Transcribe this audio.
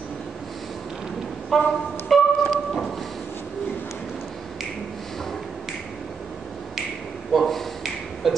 One, a